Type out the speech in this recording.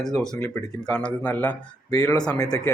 ദിവസമെങ്കിലും പിടിക്കും. കാരണം അത് നല്ല വെയിലുള്ള സമയത്തൊക്കെ.